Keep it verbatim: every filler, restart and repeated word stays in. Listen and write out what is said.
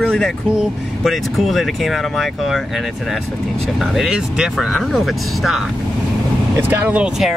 Really that cool, but it's cool that it came out of my car and it's an S fifteen shift knob. It is different. I don't know if it's stock. It's got a little tear.